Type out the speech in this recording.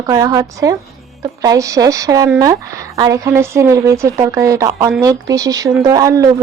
করা হচ্ছে। তো প্রায় শেষ রান্না। আর এখানে সিমের বীজের তরকারিটা অনেক বেশি সুন্দর আর লোভ।